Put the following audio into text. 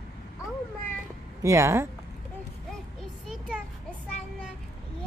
Oma. Ja? Is zitten zijn.